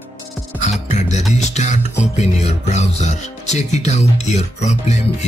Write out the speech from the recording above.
After the restart, open your browser. Check it out, your problem